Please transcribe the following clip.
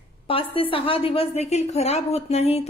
5 ते 6 दिवस देखील खराब होत नाही.